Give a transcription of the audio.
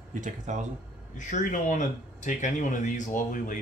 You take 1,000? You sure you don't want to take any one of these lovely ladies?